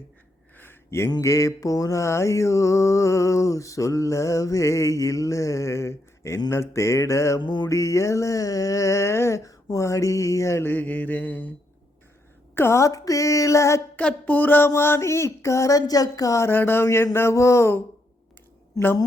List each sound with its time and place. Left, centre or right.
0.5 s a sound: left
1.2 s mantra: left
7.3 s music: left
7.7 s mantra: left
12.5 s mantra: left
13.9 s a sound: centre
14.7 s mantra: left
16.5 s mantra: left